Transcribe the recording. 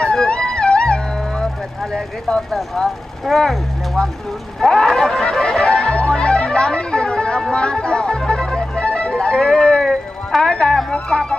Pe tha le ge to ta kha. Le wa lu. O le bi la mi lo na ma to. Ai da mo pa.